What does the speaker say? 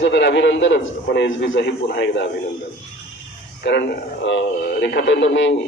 तर अभिनंदनच, पण SBचंही पुन्हा एकदा अभिनंदन. कारण रेखाताईंना मी